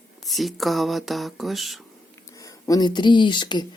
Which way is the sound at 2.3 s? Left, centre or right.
Centre.